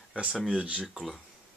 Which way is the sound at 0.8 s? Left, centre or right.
Centre.